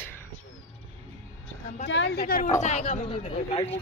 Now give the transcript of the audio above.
जल्दी कर, उड़ जाएगा।